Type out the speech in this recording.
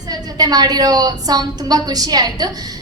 Sir ಜೊತೆ ಮಾಡಿರೋ song ತುಂಬ ಖುಷಿ ಆಯಿತು.